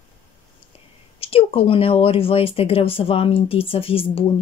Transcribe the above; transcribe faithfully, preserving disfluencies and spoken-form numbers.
Știu că uneori vă este greu să vă amintiți să fiți buni.